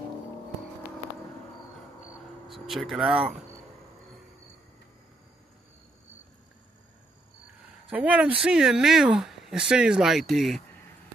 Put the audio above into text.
So check it out. So what I'm seeing now, it seems like the